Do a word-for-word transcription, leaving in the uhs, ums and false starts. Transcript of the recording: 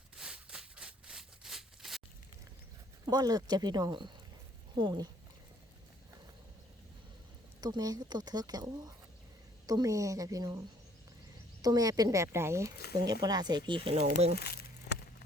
บ่เลิกจ้ะพี่น้อง หูนี่ ตัวแม่คือตัวเทิกจ้ะโอ้ ตัวแม่จ้ะพี่น้อง ตัวแม่เป็นแบบใดเบิ่งยายปลาใส่พี่ให้น้องเบิ่ง